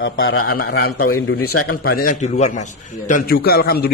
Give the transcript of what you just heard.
Para anak rantau Indonesia kan banyak yang di luar, Mas. Dan juga alhamdulillah.